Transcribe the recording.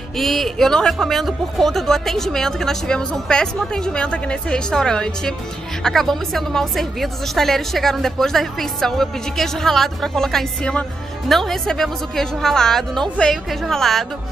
E eu não recomendo por conta do atendimento, que nós tivemos um péssimo atendimento aqui nesse restaurante. Acabamos sendo mal servidos, os talheres chegaram depois da refeição. Eu pedi queijo ralado pra colocar em cima, não recebemos o queijo ralado, não veio o queijo ralado.